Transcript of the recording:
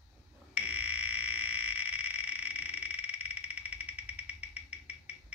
(no speech)